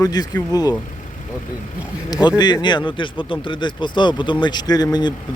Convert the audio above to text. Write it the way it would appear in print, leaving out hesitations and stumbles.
Дисків було? Один. Один, ні, ну ти ж потім три десь поставив, потім ми чотири мені.